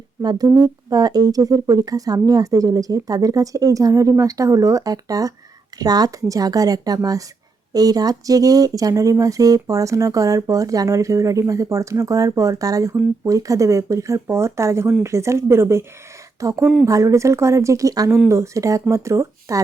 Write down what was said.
মাধ্যমিক বা এইচএসের পরীক্ষা সামনে আসতে চলেছে, তাদের কাছে এই জানুয়ারি মাসটা হলো একটা রাত জাগার একটা মাস। এই রাত জেগে জানুয়ারি মাসে পড়াশোনা করার পর, জানুয়ারি ফেব্রুয়ারি মাসে পড়াশোনা করার পর তারা যখন পরীক্ষা দেবে, পরীক্ষার পর তারা যখন রেজাল্ট বেরোবে, তখন ভালো রেজাল্ট করার যে কী আনন্দ সেটা একমাত্র তারা।